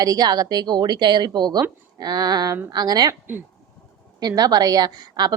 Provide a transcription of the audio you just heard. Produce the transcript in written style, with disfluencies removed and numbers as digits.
അകത്തേക്ക് ഓടിക്കയറി പോകും. അങ്ങനെ എന്താ പറയുക, അപ്പം.